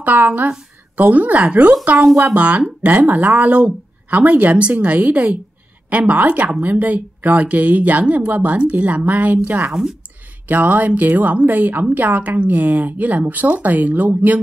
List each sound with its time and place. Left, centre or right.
0.0 s speech: right
9.7 s speech: centre
10.5 s speech: right